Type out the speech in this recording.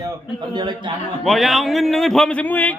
คนเดียวเลยจัง บอกอย่าเอาเงินเพิ่มมาใส่มืออีก